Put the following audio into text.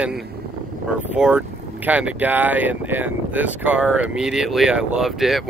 or Ford kind of guy, and this car immediately I loved it.